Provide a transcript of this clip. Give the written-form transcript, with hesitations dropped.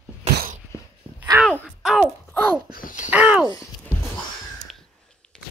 Ow! Ow! Oh! Ow!